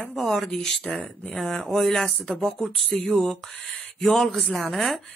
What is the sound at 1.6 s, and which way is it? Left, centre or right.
Speech, centre.